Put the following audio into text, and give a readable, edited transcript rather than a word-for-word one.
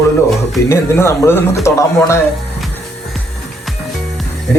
പിന്നെ എന്തിനാ നമ്മള് നമുക്ക് തൊടാൻ പോണേ? എടി.